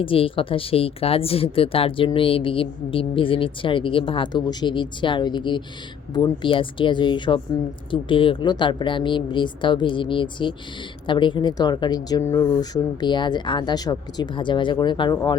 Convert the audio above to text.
যেই কথা সেই কাজ। তো তার জন্য এইদিকে ডিম ভেজে নিচ্ছে, আর এদিকে ভাতও বসিয়ে দিচ্ছে, আর ওইদিকে বোন পেঁয়াজ টিয়াজ ওই সব কুটে রাখলো। তারপরে আমি ব্রেস্তাও ভেজে নিয়েছি। তারপরে এখানে তরকারির জন্য রসুন, পেঁয়াজ, আদা সব কিছু ভাজা ভাজা করে, কারণ।